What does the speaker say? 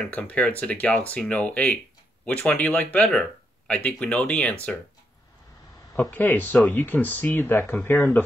Compared to the Galaxy Note8. Which one do you like better? I think we know the answer. Okay, so you can see that comparing the